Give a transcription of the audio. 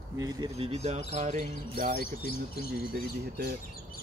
මේ විදිහට විවිධාකාරයෙන් දායක පින්වතුන් විවිධ විදිහට.